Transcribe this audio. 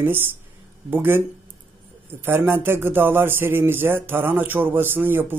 Bugün fermente gıdalar serimize tarhana çorbasının yapılışı.